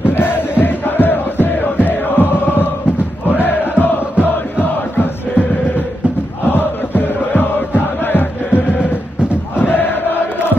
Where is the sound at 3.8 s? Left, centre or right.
Left.